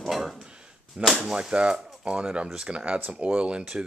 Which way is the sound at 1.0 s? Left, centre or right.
Right.